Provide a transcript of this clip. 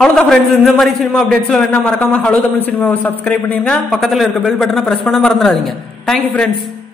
அவ்வளவுதான் ஃப்ரெண்ட்ஸ். இந்த மாதிரி சினிமா அப்டேட்ஸ்ல வேணா மறக்காம ஹலோ தமிழ் சினிமாவை சப்ஸ்கிரைப் பண்ணிருங்க. பக்கத்துல இருக்க பெல் பட்டனை பிரஸ் பண்ண மறந்துடாதீங்க. Thank you friends.